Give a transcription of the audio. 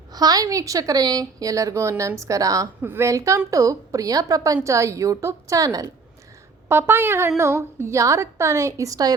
Hi ವೀಕ್ಷಕರೇ, ಎಲ್ಲರಿಗೂ ನಮಸ್ಕಾರ. Welcome to Priya Prapancha YouTube channel. Papaya ಹಣ್ಣು ಯಾರಿಗೆ ತಾನೇ ಇಷ್ಟ?